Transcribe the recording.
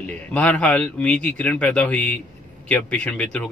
ले आए। बहरहाल उम्मीद की किरण पैदा हुई कि अब पेशेंट बेहतर हो।